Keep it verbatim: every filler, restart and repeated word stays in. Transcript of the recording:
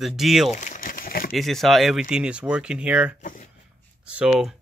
The deal. This is how everything is working here. So.